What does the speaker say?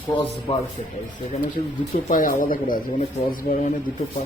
Cross বার সেটা, সেখানে শুধু দুটো পায়ে আলাদা করে আছে, মানে ক্রস বার মানে দুটো পা।